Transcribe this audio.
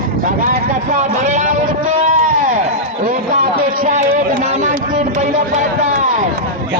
बघा कसा भरडा उडतोय. एकापेक्षा एक नामांकित बैल पळताय.